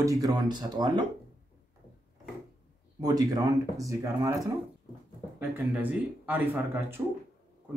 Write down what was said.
Body ground ሰጠዋለሁ። Body ground እዚህ ጋር ማለት ነው። ልክ እንደዚህ አሪፍ አድርጋችሁ።